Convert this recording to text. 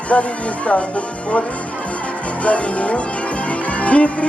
За лінію старту підходить. За лінію. Хитрі.